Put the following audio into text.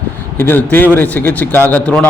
இதில் தீவிர சிகிச்சைக்காக.